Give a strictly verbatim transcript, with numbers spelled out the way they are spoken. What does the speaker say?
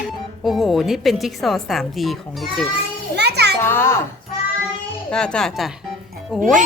โอ้โห นี่เป็นจิ๊กซอว์ สามดี ของเด็ก แม่จ๋า ๆ จ้า จ้าจ้าจ้าโอ้ย.